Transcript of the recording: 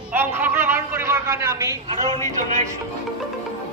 অংশগ্ৰহণ কৰিবৰ কাৰণে আমি আদৰণি জনাইছো।